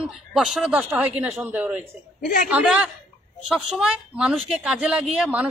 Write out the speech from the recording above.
বৎসরে 10টা হয় কিনা সন্দেহ রয়েছে। আমরা সবসময় মানুষকে কাজে লাগিয়ে মানুষ।